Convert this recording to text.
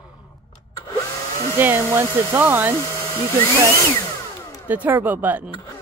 And then once it's on, you can press the turbo button.